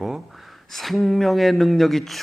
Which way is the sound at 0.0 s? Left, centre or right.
Centre.